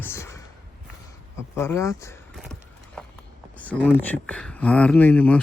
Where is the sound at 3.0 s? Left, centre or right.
Centre.